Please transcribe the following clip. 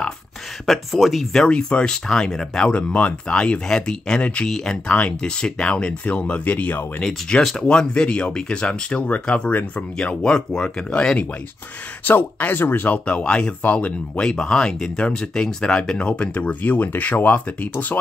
But for the very first time in about a month, I have had the energy and time to sit down and film a video. And it's just one video because I'm still recovering from, you know, work, and anyways. So as a result, though, I have fallen way behind in terms of things that I've been hoping to review and to show off to people. So